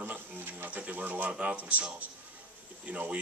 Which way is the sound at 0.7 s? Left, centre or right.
Right.